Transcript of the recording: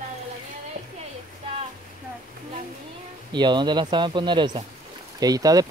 La mía Daisy, ahí está la mía. ¿Y a dónde la saben poner esa? Que ahí está de